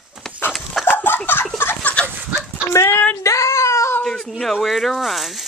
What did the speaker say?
Man down! There's nowhere to run.